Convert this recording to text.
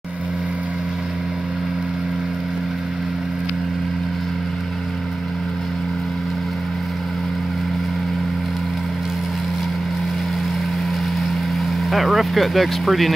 That rough cut deck's pretty